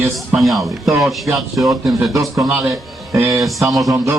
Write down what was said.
Jest wspaniały. To świadczy o tym, że doskonale samorządowo.